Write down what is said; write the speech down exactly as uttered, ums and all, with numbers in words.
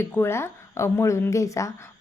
गोळा मळून घ्यायचा.